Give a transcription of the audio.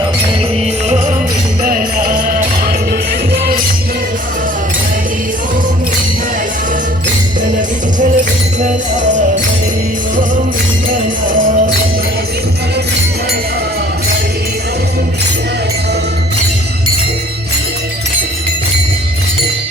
Hari Om Vitthala. Vitthal Vitthal Vitthala, Hari Om Vitthala.